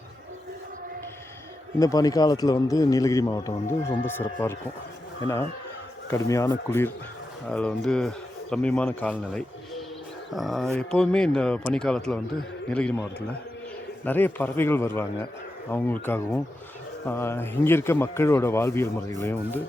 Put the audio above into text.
இந்த பனிக்காலத்தில் வந்து நீலகிரி மாவட்டம் வந்து ரொம்ப சிறப்பாக இருக்கும். ஏன்னா கடுமையான குளிர், அதில் வந்து ரம்மியமான காலநிலை. எப்போதுமே இந்த பனிக்காலத்தில் வந்து நீலகிரி மாவட்டத்தில் நிறைய பறவைகள் வருவாங்க. அவங்களுக்காகவும் இங்கே இருக்க மக்களோட வாழ்வியல் முறைகளையும் வந்து.